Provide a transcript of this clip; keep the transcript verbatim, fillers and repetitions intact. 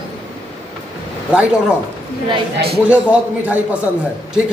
Right और wrong? Right. मुझे बहुत मिठाई पसंद है, ठीक।